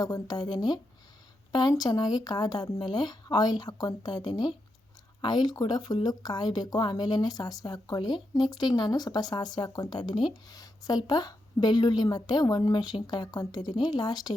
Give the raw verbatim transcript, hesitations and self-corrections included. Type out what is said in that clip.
ತಗೊತಾ ಇದ್ದೀನಿ. ಪ್ಯಾನ್ ಚೆನ್ನಾಗಿ ಕಾದಾದಮೇಲೆ ಆಯಿಲ್ ಹಾಕ್ಕೊತಾ ಇದ್ದೀನಿ. ಆಯಿಲ್ ಕೂಡ ಫುಲ್ಲು ಕಾಯಬೇಕು, ಆಮೇಲೆ ಸಾಸಿವೆ ಹಾಕ್ಕೊಳ್ಳಿ. ನೆಕ್ಸ್ಟಿಗೆ ನಾನು ಸ್ವಲ್ಪ ಸಾಸಿವೆ ಹಾಕ್ಕೊತಾ ಇದ್ದೀನಿ. ಸ್ವಲ್ಪ ಬೆಳ್ಳುಳ್ಳಿ ಮತ್ತು ಒಣಮೆಣ್ಸಿನ್ಕಾಯಿ ಹಾಕ್ಕೊತಿದ್ದೀನಿ. ಲಾಸ್ಟಿಗೆ.